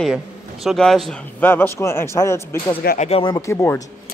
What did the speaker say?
So guys, that's going excited because I got rainbow keyboard.